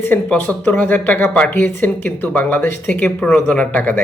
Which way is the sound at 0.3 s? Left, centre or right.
Left.